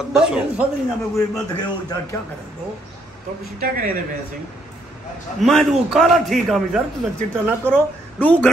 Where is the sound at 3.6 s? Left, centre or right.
Right.